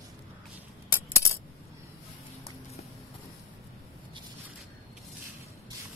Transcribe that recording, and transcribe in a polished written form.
(no speech)